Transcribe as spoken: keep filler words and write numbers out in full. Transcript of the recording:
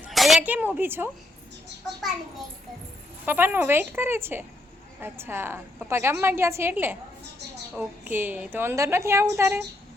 અહીંયા કેમ ઊભી છો? પપ્પાની વેઇટ કરું. પપ્પાનો વેઇટ કરે છે? અચ્છા, પપ્પા ગામમાં ગયા છે એટલે. ઓકે, તો અંદર નથી આવવું તારે?